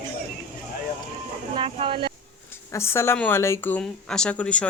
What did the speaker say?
না খাওয়ালে। আসসালামু আলাইকুম, আশা করি সবাই।